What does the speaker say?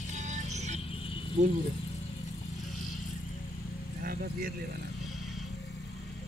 બોલ બોલો. હા, બસ એ જ લેવાના.